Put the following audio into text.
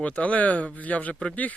От, але я вже пробіг.